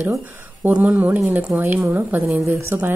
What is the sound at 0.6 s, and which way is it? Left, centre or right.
A woman's voice, right.